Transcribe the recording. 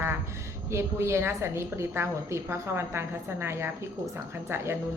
Yebhuyyena sannipatitā honti bhagavantaṃ dassanāya bhikkhusaṅghañca. Yannūna